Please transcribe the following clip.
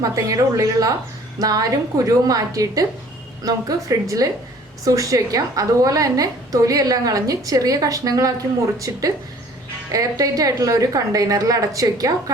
മത്തങ്ങയുടെ ഉള്ളിലുള്ള നാരും കുരുവും മാറ്റിയിട്ട് നമുക്ക് ഫ്രിഡ്ജിൽ സൂക്ഷിച്ച് വയ്ക്കാം. അതുപോലെ തന്നെ തൊലിയെല്ലാം കളഞ്ഞ് ചെറിയ കഷ്ണങ്ങളാക്കി മുറിച്ചിട്ട് എയർ ടൈറ്റ് ആയിട്ടുള്ള ഒരു കണ്ടെയ്നറിൽ അടച്ചു വയ്ക്കുക.